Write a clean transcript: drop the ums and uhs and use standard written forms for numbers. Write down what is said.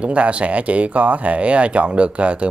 Chúng ta sẽ chỉ có thể chọn được từ.